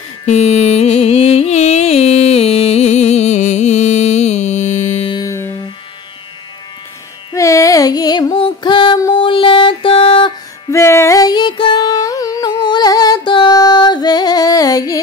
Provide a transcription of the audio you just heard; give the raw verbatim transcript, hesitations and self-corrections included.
వేయి ముఖములతో వేయి కన్నులతో వేయి.